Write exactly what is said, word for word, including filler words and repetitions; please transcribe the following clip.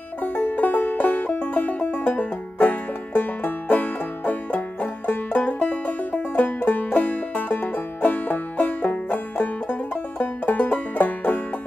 (no speech)